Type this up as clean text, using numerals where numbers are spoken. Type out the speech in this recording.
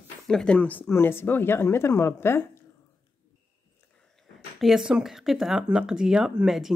الوحدة المناسبة وهي المتر مربع. قياس سمك قطعة نقدية معدنية.